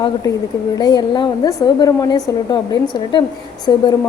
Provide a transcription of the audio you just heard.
ஆகட்டும், இதுக்கு விடையெல்லாம் வந்து சிவபெருமானே சொல்லட்டும் அப்படின்னு சொல்லிட்டு சிவபெருமான்.